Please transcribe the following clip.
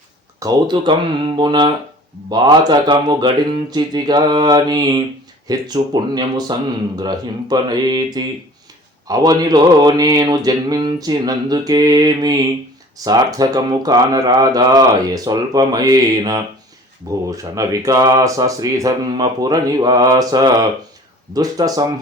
కౌతుకంబున బాతకము గడించితిగాని హెచ్చు పుణ్యము సంగ్రహింపనైతి. అవనిలో నేను జన్మించినందుకేమి సార్థకము కానరాదాయ స్వల్పమైన. భూషణ వికాస శ్రీధర్మపుర నివాస దుష్ట.